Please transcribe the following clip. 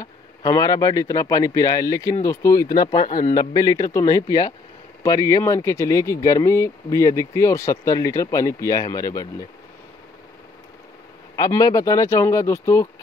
हमारा बर्ड इतना पानी पी रहा है। लेकिन दोस्तों इतना 90 लीटर तो नहीं पिया, पर यह मान के चलिए कि गर्मी भी अधिक थी और 70 लीटर पानी पिया है हमारे बर्ड ने। अब मैं बताना चाहूँगा दोस्तों।